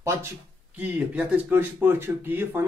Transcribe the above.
پتہٕ چھِ کیف، یتھ أسۍ کٲشِر پٲٹھۍ چھِ کیف ونان۔